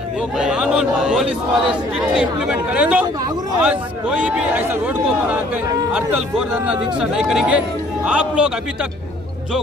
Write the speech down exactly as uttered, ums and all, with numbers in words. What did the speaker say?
वो कानून पुलिस वाले स्ट्रिक्टली इम्प्लीमेंट करें तो आज कोई भी ऐसा रोड को ऊपर आके हड़ताल गोर धरना दीक्षा नहीं करेंगे। आप लोग अभी तक जो।